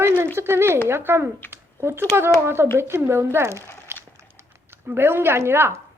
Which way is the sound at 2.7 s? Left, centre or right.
Right.